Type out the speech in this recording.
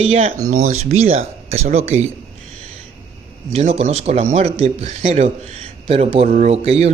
Ella no es vida. Eso es lo que yo no conozco la muerte, pero por lo que ellos.